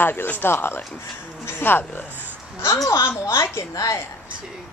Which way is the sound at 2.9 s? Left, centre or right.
Left.